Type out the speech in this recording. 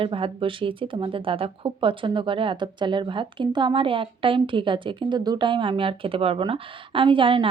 ভাত বসিয়েছি। তোমাদের দাদা খুব পছন্দ করে আতপ চালের ভাত, কিন্তু আমার এক টাইম ঠিক আছে, কিন্তু দু টাইম আমি আর খেতে পারবো না। আমি জানি না।